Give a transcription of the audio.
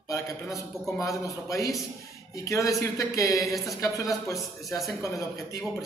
Para que aprendas un poco más de nuestro país. Y quiero decirte que estas cápsulas pues se hacen con el objetivo